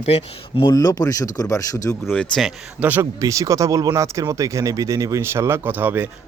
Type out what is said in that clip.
মূল্য পরিশোধ করবার সুযোগ রয়েছে। দর্শক, বেশি কথা বলবো না, আজকের মতো এখানে বিদায় নিব। ইনশাল্লাহ কথা হবে।